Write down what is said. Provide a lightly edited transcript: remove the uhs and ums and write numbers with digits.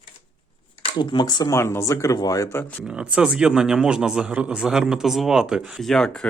Тут максимально закриваєте. Це з'єднання можна загерметизувати як